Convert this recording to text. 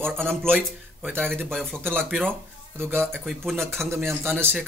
Or unemployed ꯑꯣꯏꯇꯥꯔꯒꯗꯤ ꯕꯥꯏꯑꯣꯐ꯭ꯂꯣꯛꯇ ꯂꯥꯛꯄꯤꯔꯣ। ꯑꯗꯨꯒ ꯑꯩꯈꯣꯏ ꯄꯨꯟꯅ ꯈꯪꯗ ꯃꯌꯥꯝ ꯇꯥꯟꯅꯁꯦ।